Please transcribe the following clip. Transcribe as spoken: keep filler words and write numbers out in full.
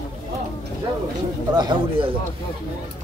راه حولي هذا.